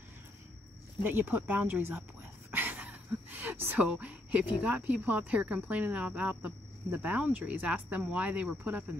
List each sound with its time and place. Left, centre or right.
1.0 s speech: right
2.5 s a sound: right
4.6 s speech: right